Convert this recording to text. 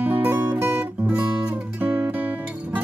(no speech)